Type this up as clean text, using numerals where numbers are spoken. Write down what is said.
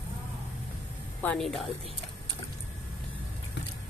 पानी डाल दें।